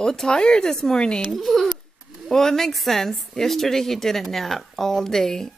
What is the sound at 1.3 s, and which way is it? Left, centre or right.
Speech, centre.